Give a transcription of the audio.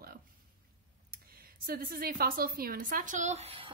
So this is a fossil fuel in a satchel.